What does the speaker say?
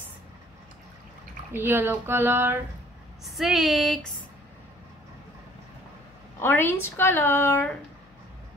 Yellow color 6. Orange color.